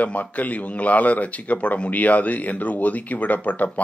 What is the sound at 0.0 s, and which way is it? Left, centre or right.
A man's voice, left.